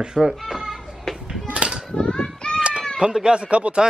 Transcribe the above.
Truck. Pump the gas a couple times.